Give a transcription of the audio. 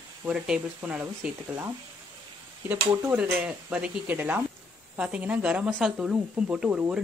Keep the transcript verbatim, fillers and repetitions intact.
ஒரு table spoon அளவு சேர்த்துக்கலாம். இதை போட்டு ஒரு வதக்கிக்கிடலாம். பார்த்தீங்கன்னா கரம் மசால் தூளும் உப்பும் போட்டு ஒரு ஒரு.